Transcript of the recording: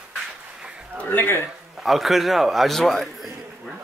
Nigga. I'll cut it out. I just want.